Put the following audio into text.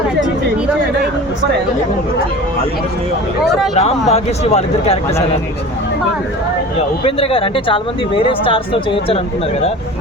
Hero heroine story overall. Ram, Bhagyashree వాళ్ళిద్దరు characters ఎలా అనిపించింది? బాగుంది. యా, ఉపేంద్ర గారు అంటే చాలా మంది వేరే స్టార్స్ తో చేయొచ్చు అని అనుకున్నారు కదా.